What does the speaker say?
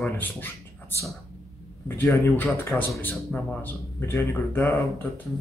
Слушать отца, где они уже отказывались от намаза, где они говорят, да, вот это.